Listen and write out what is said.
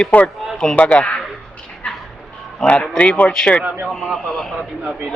3/4, kumbaga. Mga 3/4 shirt. Marami akong mga paparating na available.